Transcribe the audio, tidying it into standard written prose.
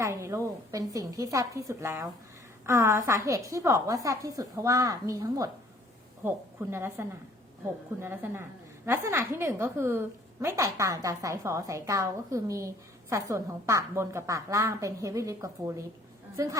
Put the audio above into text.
ในโลก เป็นสิ่งที่แซ่บที่สุดแล้ว สาเหตุที่บอกว่าแซ่บที่สุดเพราะว่ามีทั้งหมด 6 คุณลักษณะ 6 คุณลักษณะ ลักษณะที่ 1 ก็คือไม่แตกต่างจากสายฝอสายเกาก็คือมีสัดส่วนของปากบนกับปากล่างเป็น heavy lip กับ full lip ซึ่งใคร